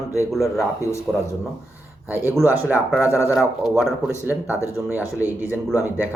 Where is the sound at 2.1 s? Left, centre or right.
Right.